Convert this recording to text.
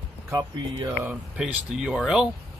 Copy, paste the URL.